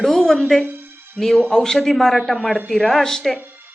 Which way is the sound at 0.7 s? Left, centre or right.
Right.